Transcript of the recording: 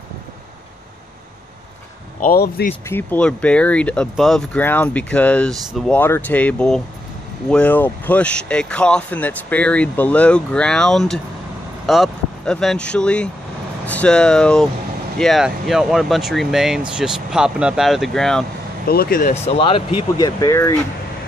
All of these people are buried above ground because the water table will push a coffin that's buried below ground up eventually. So yeah, you don't want a bunch of remains just popping up out of the ground. But look at this. A lot of people get buried.